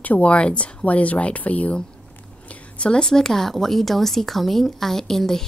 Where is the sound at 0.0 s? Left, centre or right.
Left.